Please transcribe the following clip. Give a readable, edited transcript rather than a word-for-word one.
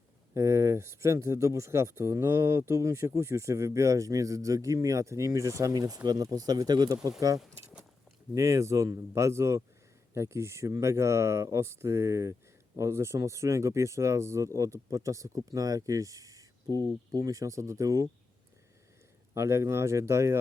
Sprzęt do bushcraftu. No tu bym się kłócił, czy wybierać między drogimi a tanimi rzeczami, na przykład na podstawie tego toporka. Nie jest on bardzo jakiś mega ostry. O, zresztą ostrzyłem go pierwszy raz podczas kupna jakieś pół miesiąca do tyłu. Ale jak na razie daje.